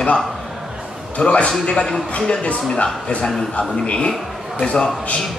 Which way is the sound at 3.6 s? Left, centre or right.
Left.